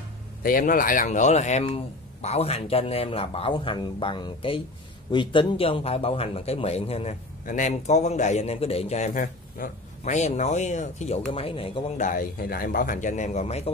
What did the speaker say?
Thì em nói lại lần nữa là em bảo hành cho anh em là bảo hành bằng cái uy tín chứ không phải bảo hành bằng cái miệng ha anh em. Anh em có vấn đề anh em cứ điện cho em ha. Đó. Máy em nói thí dụ cái máy này có vấn đề thì là em bảo hành cho anh em, rồi máy có.